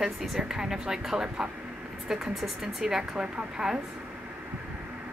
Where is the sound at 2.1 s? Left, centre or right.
Centre.